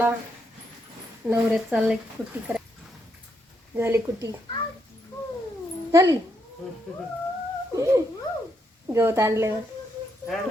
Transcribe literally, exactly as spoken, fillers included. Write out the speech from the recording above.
नवऱ्यात चाललंय कुट्टी करा. झाली कुट्टी, झाली. गवत आणलं.